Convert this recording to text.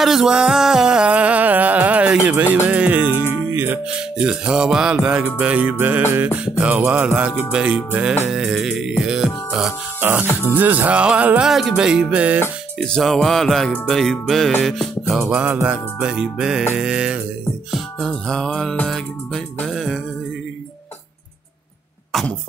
Is why I like it, baby. It's how I like it, baby. How I like it, baby. Yeah. This is how I like it, baby. It's how I like it, baby. How I like it, baby. That's how I like it, baby. I'm a